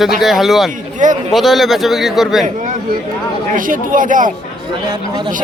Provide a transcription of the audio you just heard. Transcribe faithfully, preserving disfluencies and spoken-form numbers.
দুটাই হালুয়ান। কত হলে বেচা বিক্রি করবেন? দু হাজার।